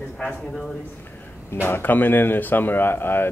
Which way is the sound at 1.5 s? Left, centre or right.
Left.